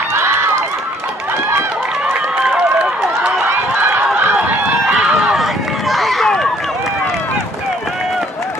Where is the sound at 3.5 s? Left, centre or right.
Right.